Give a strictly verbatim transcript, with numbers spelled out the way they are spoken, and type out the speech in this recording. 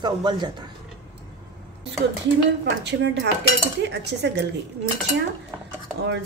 का उबल जाता। इसको धीमे पाँच छः मिनट ढाक के रखी थी, अच्छे से गल गई मिर्चियाँ और।